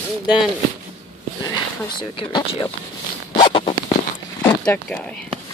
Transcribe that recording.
And then, let's see what can reach you. That guy.